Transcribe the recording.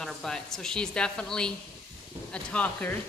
On her butt. So she's definitely a talker.